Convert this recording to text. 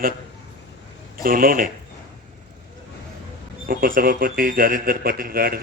सोनवणे, उपसभापती जालिंदर पाटील गाढवे.